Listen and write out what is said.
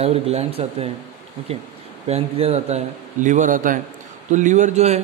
Glands आते हैं, okay, pancreas आता है, लीवर आता है। तो लीवर जो है।